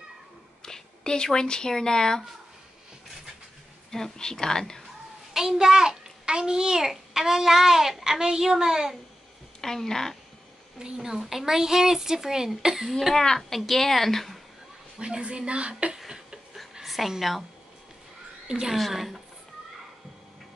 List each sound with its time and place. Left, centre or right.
0.6 s speech: centre
3.9 s a woman's voice: centre
5.3 s a child's voice: centre
9.6 s speech: centre
10.8 s speech: centre
13.1 s a woman's voice: centre
13.4 s a woman's voice: centre
15.0 s a woman's voice: right
16.8 s a sound: centre
17.1 s a woman's voice: centre
18.5 s speech: centre
18.8 s a woman's voice: centre